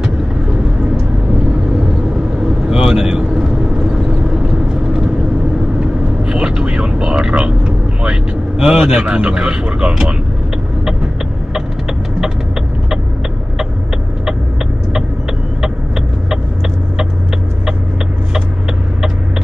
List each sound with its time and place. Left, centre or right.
2.7 s vehicle: centre
6.2 s vehicle: centre